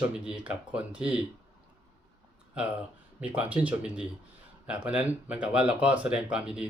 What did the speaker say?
ชมยินดีกับคนที่ มีความชื่นชมยินดีนะเพราะนั้นเหมือนกับว่าเราก็แสดงความยินดี